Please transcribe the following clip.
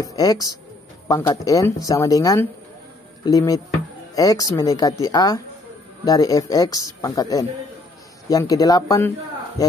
Fx pangkat n sama dengan limit x mendekati a dari fx pangkat n. Yang kedelapan.